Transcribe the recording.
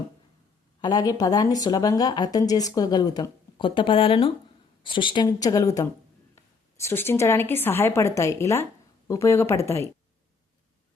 అలాగే పదాన్ని సులభంగా అర్థం చేసుకోగలుగుతాం. కొత్త పదాలను సృష్టించగలుగుతాం. సృష్టించడానికి సహాయపడతాయి. ఇలా ఉపయోగపడతాయి.